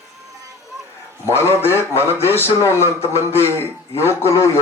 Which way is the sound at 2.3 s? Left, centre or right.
Left.